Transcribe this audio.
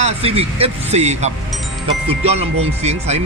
Civic FC ครับ กับสุดยอดลำโพงเสียงใส